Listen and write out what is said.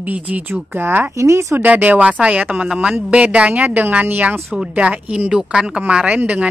Biji juga. Ini sudah dewasa ya teman-teman. Bedanya dengan yang sudah indukan kemarin dengan